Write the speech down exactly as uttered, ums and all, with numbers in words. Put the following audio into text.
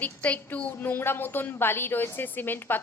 দিকটা একটু নোংরা মতন বালি রয়েছে, সিমেন্ট।